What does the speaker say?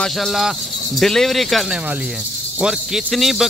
माशाल्लाह डिलीवरी करने वाली है। और कितनी।